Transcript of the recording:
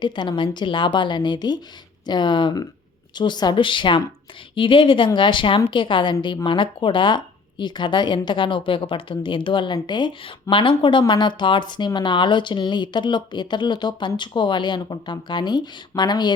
తన మంచి లాభాలు అనేది చూస్తాడు శ్యామ్. ఇదే విధంగా శ్యామ్కే కాదండి, మనకు కూడా ఈ కథ ఎంతగానో ఉపయోగపడుతుంది. ఎందువల్లంటే మనం కూడా మన థాట్స్ని, మన ఆలోచనల్ని ఇతరులతో పంచుకోవాలి అనుకుంటాం. కానీ మనం.